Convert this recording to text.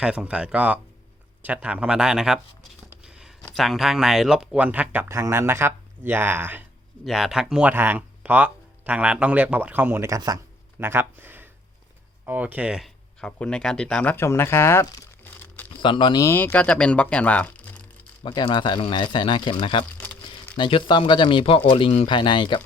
ครสงสัยก็ แชทถามเข้ามาได้นะครับ สั่งทางไหนรบกวนทักกลับทางนั้นนะครับ อย่าทักมั่วทาง เพราะทางร้านต้องเรียกประวัติข้อมูลในการสั่งนะครับ โอเค ขอบคุณในการติดตามรับชมนะครับ ส่วนตอนนี้ก็จะเป็นบล็อกแกนวาล์ว บล็อกแกนวาล์วใส่ตรงไหนใส่หน้าเข็มนะครับ ในชุดซ่อมก็จะมีพวก O-ring ภายในกับ